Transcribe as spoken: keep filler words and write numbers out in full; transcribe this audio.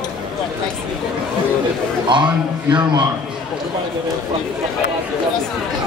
On your mark.